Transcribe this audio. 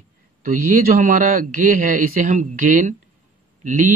तो ये जो हमारा गे है इसे हम गेन, ली।